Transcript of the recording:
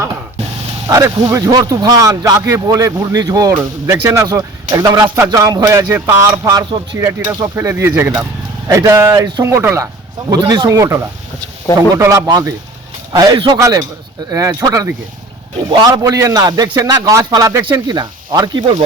আরে খুবই ঝড় তুফান, যাকে বলে ঘূর্ণিঝড়, দেখছেন না? একদম রাস্তা জাম হয়ে আছে, তার ফার সব ছিঁড়ে টিড়ে সব ফেলে দিয়েছে একদম। এটা এই সঙ্গটোলা, ভূতনি সঙ্গটোলা, সঙ্গটোলা বাঁধে। এই সকালে 6টার দিকে। আর বলিয়েন না, দেখছেন না গাছপালা দেখছেন কি না? আর কি বলবো।